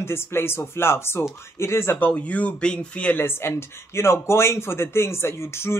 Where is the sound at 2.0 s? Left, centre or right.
Centre.